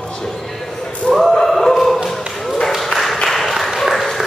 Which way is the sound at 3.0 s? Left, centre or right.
Centre.